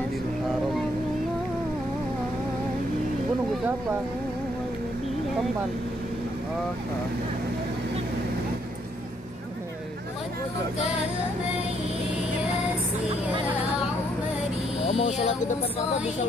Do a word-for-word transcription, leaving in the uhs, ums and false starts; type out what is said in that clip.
Masjidil Haram. Ibu nunggu siapa? Teman. Oh, oh. Oh, mau sholat di depan Ka'bah bisa.